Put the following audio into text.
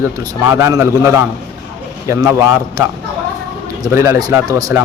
സമാധാനം നൽകുന്നതാണ് എന്ന വാർത്ത ജിബ്രീൽ അലൈഹി സ്വലാത്തു വസ്സലാം.